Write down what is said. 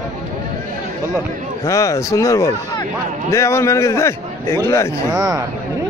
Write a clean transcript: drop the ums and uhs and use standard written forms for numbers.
হ্যাঁ সুন্দর বল দে আমার ম্যানকে দে, এগুলো আর কি।